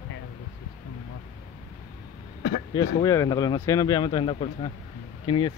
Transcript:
System ମସ୍ତ। ଟିକେ ସବୁ ଜାଗାରେ ହେନ୍ତା କଲେନ, ସେନ ବି ଆମେ ତ ହେନ୍ତା କରୁଛୁ ନା। କେନ୍।